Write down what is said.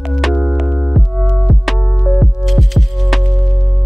(no speech)